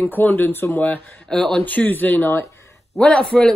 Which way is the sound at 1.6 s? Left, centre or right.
Left.